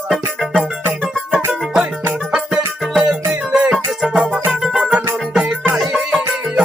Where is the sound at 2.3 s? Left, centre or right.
Centre.